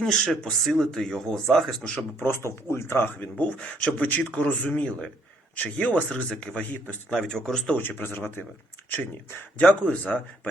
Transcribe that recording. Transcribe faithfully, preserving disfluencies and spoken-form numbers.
Посилити його захист, ну, щоб просто в ультрах він був, щоб ви чітко розуміли, чи є у вас ризики вагітності, навіть використовуючи презервативи, чи ні. Дякую за.